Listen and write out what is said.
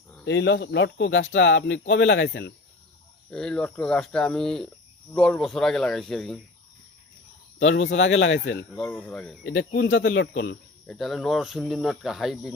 এই লটকো গাছটা আপনি কবে লাগাইছেন? এই লটকো গাছটা আমি 10 বছর আগে লাগাইছি আর কি। 10 বছর আগে লাগাইছেন? 10 বছর আগে। এটা কোন জাতের লটকন? এটা হলো নরসিংদীর নটকা, হাইব্রিড।